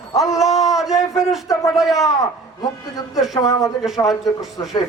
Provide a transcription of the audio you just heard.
আল্লাহ যে ফেরেশতা পাঠাইয়া মুক্তিযুদ্ধের সময় আমাদেরকে সাহায্য করছে, সেই।